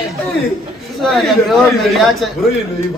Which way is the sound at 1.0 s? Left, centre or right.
Centre.